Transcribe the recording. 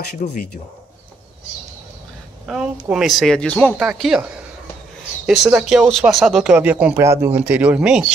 Do vídeo. Então comecei a desmontar aqui, ó. Esse daqui é o espaçador que eu havia comprado anteriormente.